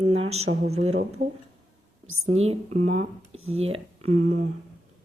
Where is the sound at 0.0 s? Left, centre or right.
Right.